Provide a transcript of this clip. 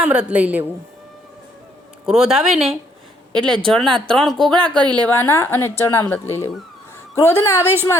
ચરણામૃત લઈ લેવું. ક્રોધ આવે ને એટલે જળના 3 કોગળા કરી લેવાના અને ચરણામૃત લઈ લેવું. ક્રોધના આવેશમાં.